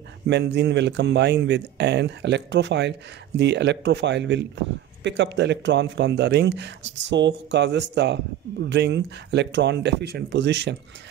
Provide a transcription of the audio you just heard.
Benzene will combine with an electrophile. The electrophile will pick up the electron from the ring, so causes the ring electron deficient position.